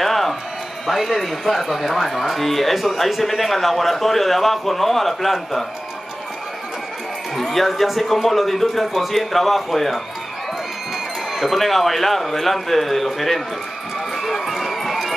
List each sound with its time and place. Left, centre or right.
0.0 s music: centre
0.8 s speech: centre
7.3 s speech: centre
11.3 s speech: centre
14.1 s run: centre